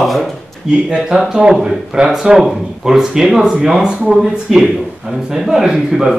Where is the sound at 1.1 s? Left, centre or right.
Right.